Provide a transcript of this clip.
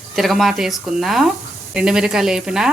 తిరగమాత వేసుకుందాం. ఎండుమిరకాయలు వేపిన.